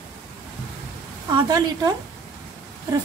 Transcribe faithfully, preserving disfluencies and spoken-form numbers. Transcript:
आधा लीटर।